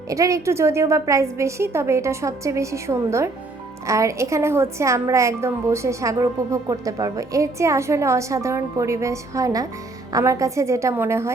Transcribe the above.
এটার একটু যদিও বা প্রাইস বেশি, তবে এটা সবচেয়ে বেশি সুন্দর। আর এখানে হচ্ছে আমরা একদম বসে সাগর উপভোগ করতে পারবো। এর চেয়ে আসলে অসাধারণ পরিবেশ হয় না আমার কাছে যেটা মনে হয়।